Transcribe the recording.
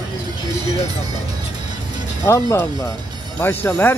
Allah Allah. Maşallah. Her